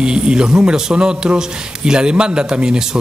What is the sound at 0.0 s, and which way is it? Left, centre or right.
Speech, centre.